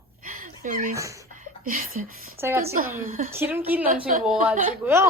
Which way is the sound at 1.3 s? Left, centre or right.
Right.